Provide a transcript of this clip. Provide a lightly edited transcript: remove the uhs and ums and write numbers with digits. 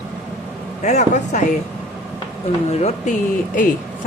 แล้วเราก็ใส่ รสดีเอ้ย